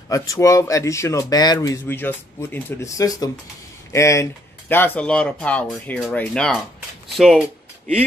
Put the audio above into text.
12 additional batteries we just put into the system, and that's a lot of power here right now. So